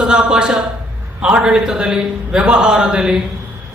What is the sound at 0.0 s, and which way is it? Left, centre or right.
A man's voice, centre.